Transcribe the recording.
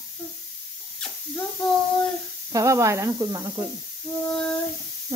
Bye bye. Ka bye bye la na kut ma na kut. Bye.